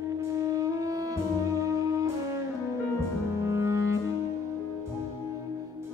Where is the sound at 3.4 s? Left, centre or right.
Right.